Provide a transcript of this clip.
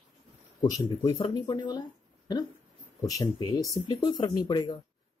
Question पे कोई फर्क नहीं पड़ने वाला है, है ना, क्वेश्चन पे सिंपली कोई फर्क नहीं पड़ेगा।